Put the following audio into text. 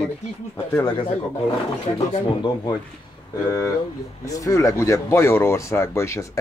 Hát tényleg ezek a kalapok, én azt mondom, hogy ez főleg ugye Bajorországban is ez.